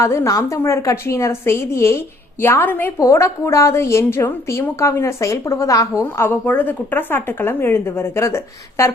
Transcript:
நாம் தமிழர் கட்சியினர் செய்தியை யாருமே போடக்கூடாது என்றும் திமுகவினர் செயல்படுவதாகவும் அவ்வப்பொழுது குற்றச்சாட்டுகளும் எழுந்து வருகிறது.